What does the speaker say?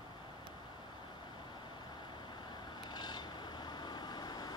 (no speech)